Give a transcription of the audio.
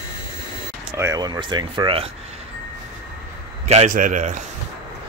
Oh yeah, one more thing for guys that